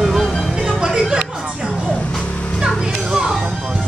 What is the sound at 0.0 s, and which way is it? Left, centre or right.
Music, centre.